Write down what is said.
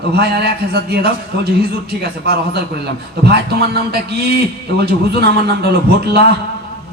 তো ভাই আর 1000 দিয়ে দাও। তো বলছে হুজুর ঠিক আছে 12,000 করে দিলাম। তো ভাই তোমার নামটা কি? তো বলছে হুজুর আমার নামটা হলো ভোটলা।